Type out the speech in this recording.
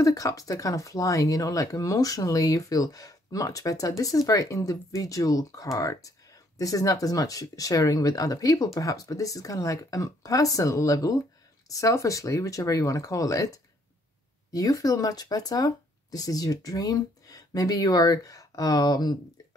The cups, they're kind of flying, you know, like emotionally you feel much better. This is very individual card. This is not as much sharing with other people perhaps, but this is kind of like a personal level, selfishly, whichever you want to call it. You feel much better. This is your dream. Maybe you are